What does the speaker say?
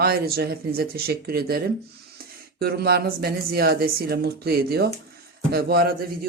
Ayrıca hepinize teşekkür ederim. Yorumlarınız beni ziyadesiyle mutlu ediyor. Bu arada video